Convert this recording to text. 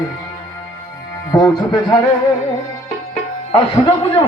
বউ ছুটে ছাড়ে আর সুযোগ বুঝে।